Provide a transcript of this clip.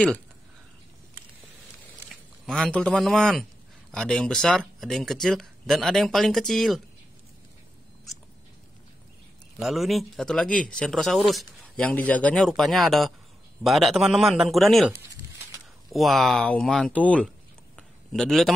Mantul teman-teman. Ada yang besar, ada yang kecil, dan ada yang paling kecil. Lalu ini satu lagi Centrosaurus yang dijaganya rupanya ada badak teman-teman dan kuda nil. Wow, mantul. Udah dulu teman.